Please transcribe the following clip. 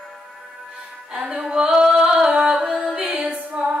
And the world will be as one.